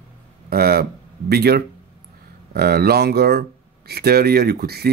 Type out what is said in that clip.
bigger, longer, sturdier. You could see.